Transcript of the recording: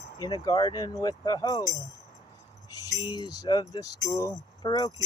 In a garden with a hoe. She's of the school parochial.